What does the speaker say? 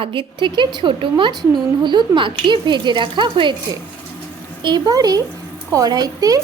আগের থেকে ছোট মাছ নুন হলুদ মাখিয়ে ভেজে রাখা হয়েছে। এবারে কড়াইতে।